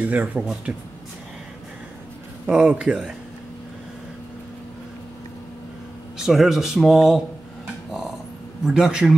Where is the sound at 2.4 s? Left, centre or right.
Centre.